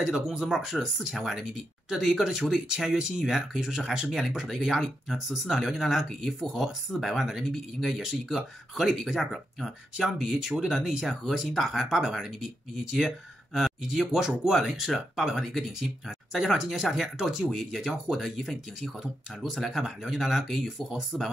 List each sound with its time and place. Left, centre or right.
0.0 s speech: centre
15.4 s speech: centre
18.4 s speech: centre